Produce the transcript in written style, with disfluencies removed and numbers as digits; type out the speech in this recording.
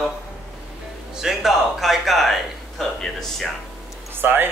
先到开盖，特别的香。塞。